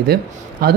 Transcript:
அது.